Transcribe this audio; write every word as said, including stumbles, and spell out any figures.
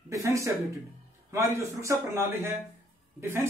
Defence से related, हमारी जो सुरक्षा प्रणाली है डिफेंस।